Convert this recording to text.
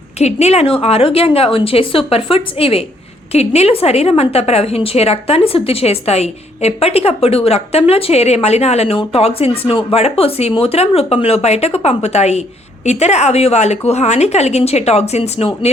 కిడ్నీలను ఆరోగ్యంగా ఉంచే super foods ఇవే. కిడ్నీలు శరీరమంతా ప్రవహించే రక్తాన్ని శుద్ధి చేస్తాయి. ఎప్పటికప్పుడు రక్తంలో చేరే మలినాలను, టాక్సిన్స్ను వడపోసి మూత్రం రూపంలో బయటకు పంపుతాయి. ఇతర అవయవాలకు హాని కలిగించే టాక్సిన్స్ను.